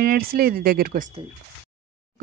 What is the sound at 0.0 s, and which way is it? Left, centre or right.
Speech, right.